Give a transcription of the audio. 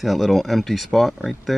See that little empty spot right there?